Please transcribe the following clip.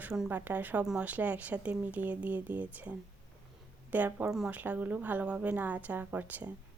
রসুন বাটা সব মশলা একসাথে মিলিয়ে দিয়ে দিয়েছেন। দেওয়ার পর মশলাগুলো ভালোভাবে নাড়াচাড়া করছেন।